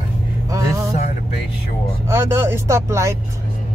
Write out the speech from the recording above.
This side of Bay Shore. Oh, the stoplight.